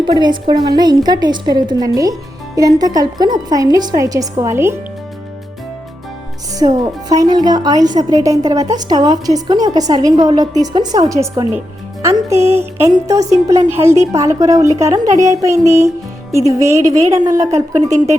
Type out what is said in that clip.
పొడి వేసుకోవడం వలన ఇంకా టేస్ట్ పెరుగుతుందండి. ఇదంతా కలుపుకొని ఒక 5 మినిట్స్ ఫ్రై చేసుకోవాలి. సో ఫైనల్గా ఆయిల్ సపరేట్ అయిన తర్వాత స్టవ్ ఆఫ్ చేసుకొని ఒక సర్వింగ్ బౌల్లోకి తీసుకొని సర్వ్ చేసుకోండి. అంతే, ఎంతో simple and healthy పాలకూర ఉల్లికారం రెడీ అయిపోయింది. ఇది వేడి వేడి అన్నంలో కలుపుకొని తింటే.